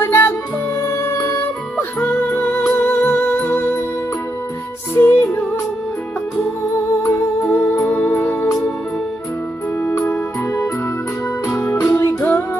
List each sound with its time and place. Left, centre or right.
0.0 s music: left
4.9 s music: left
7.0 s music: left
9.8 s organ: left
11.4 s music: left